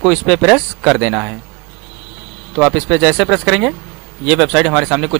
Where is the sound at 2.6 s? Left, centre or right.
Centre.